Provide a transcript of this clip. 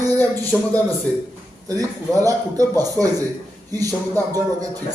जरी आमची क्षमता नसेल तरी कुणाला कुठं बसवायचंय ही क्षमता आमच्या डोक्यात फिक्स.